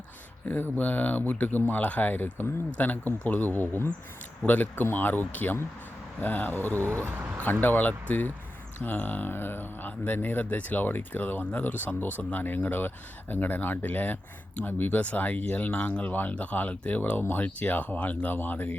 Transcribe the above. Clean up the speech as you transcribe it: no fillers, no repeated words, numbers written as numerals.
வீட்டுக்கும் அழகாக இருக்கும், தனக்கும் பொழுது போகும், உடலுக்கும் ஆரோக்கியம். ஒரு கண்டை வளர்த்து அந்த நேரத்தை செலவழிக்கிறது வந்து அது ஒரு சந்தோஷம்தான். எங்களோட நாட்டில் விவசாயிகள் நாங்கள் வாழ்ந்த காலத்தை எவ்வளவு மகிழ்ச்சியாக வாழ்ந்த மாதிரி.